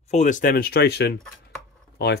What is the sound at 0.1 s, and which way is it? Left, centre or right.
Speech, left.